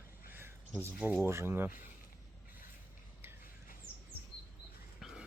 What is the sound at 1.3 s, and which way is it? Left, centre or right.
Speech, right.